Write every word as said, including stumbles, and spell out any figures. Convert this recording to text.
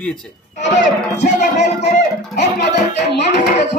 দিয়েছে। সে দখল করে আপনাদেরকে মানুষকে।